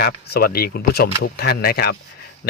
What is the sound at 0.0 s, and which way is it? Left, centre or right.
Speech, left.